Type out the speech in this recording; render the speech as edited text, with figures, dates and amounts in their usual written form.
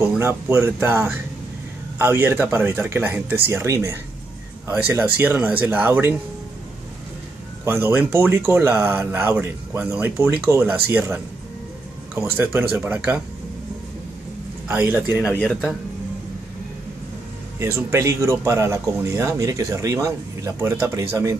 Con una puerta abierta para evitar que la gente se arrime. A veces la cierran, a veces la abren. Cuando ven público la abren, cuando no hay público la cierran. Como ustedes pueden observar acá, ahí la tienen abierta. Es un peligro para la comunidad. Mire que se arrima y la puerta precisamente.